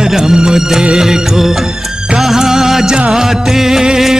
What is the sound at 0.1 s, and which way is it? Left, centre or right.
Music, centre.